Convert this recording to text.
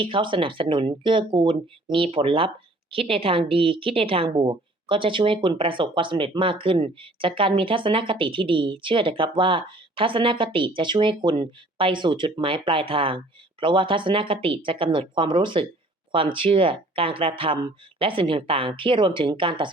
เขาสนับสนุนเกื้อกูล มีผลลัพธ์ คิดในทางดี คิดในทางบวก ก็จะช่วยให้คุณประสบความสำเร็จมากขึ้น จากการมีทัศนคติที่ดี เชื่อเถอะครับว่า ทัศนคติจะช่วยให้คุณไปสู่จุดหมายปลายทาง เพราะว่าทัศนคติจะกำหนดความรู้สึก ความเชื่อ การกระทำและสิ่งต่างๆ ที่รวมถึงการตัด